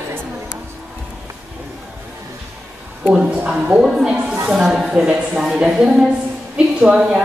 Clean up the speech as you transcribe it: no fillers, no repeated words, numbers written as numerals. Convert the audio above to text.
Und am Boden nächste Turnerin für Wetzlar Niederhirmes, Victoria